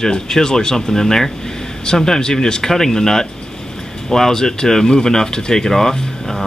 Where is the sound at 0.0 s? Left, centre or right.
Centre.